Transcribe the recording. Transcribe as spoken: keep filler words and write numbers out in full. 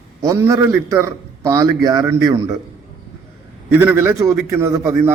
ഒന്നര ലിറ്റർ പാല് ഗ്യാരണ്ടി ഉണ്ട്. ഇതിന് വില ചോദിക്കുന്നത് പതിനാല്.